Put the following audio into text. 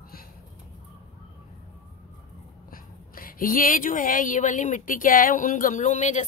ये जो है ये वाली मिट्टी क्या है, उन गमलों में जैसे।